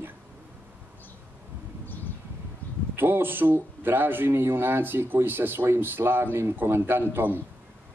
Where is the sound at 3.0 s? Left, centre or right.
Right.